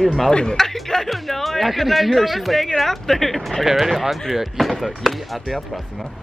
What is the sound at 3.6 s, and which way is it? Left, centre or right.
Speech, centre.